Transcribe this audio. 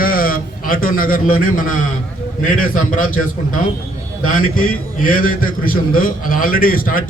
Auto నగర్లోనే మన May Day సంబరాలు చేసుకుంటాం. దానికి ఏదైతే కృషి ఉందో అది ఆల్రెడీ స్టార్ట్.